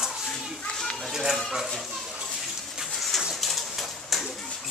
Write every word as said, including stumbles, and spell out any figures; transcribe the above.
I do have a trophy.